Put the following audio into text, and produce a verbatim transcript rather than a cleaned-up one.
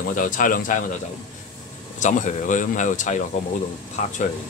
我就搓兩搓我就就就咁噓佢咁喺度砌落個模度拍出嚟。